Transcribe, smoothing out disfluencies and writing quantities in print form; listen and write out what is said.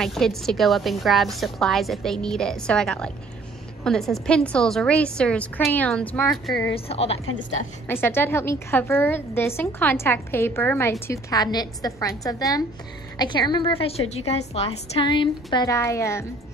My kids to go up and grab supplies if they need it. So I got like one that says pencils, erasers, crayons, markers, all that kind of stuff. My stepdad helped me cover this in contact paper, my two cabinets, the fronts of them. I can't remember if I showed you guys last time, but I